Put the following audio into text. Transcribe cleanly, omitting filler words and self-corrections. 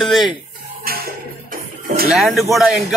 Land కూడా ఇంకా.